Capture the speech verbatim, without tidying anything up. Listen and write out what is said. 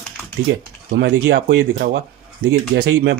ठीक है। तो मैं देखिए आपको ये दिख रहा होगा, देखिए जैसे ही मैं।